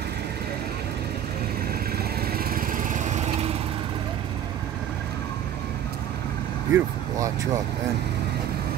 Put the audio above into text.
Beautiful black truck, man.